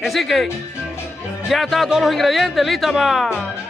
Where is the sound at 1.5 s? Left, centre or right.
Centre.